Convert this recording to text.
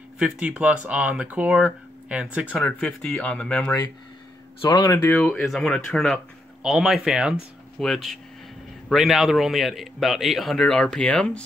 50 plus on the core and 650 on the memory. So what I'm going to do is I'm going to turn up all my fans, which right now they're only at about 800 RPMs.